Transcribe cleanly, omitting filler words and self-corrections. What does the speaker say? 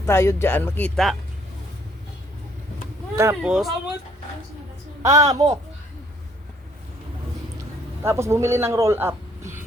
Tayo dyan, makita. Tapos, amo. Tapos bumili ng roll up.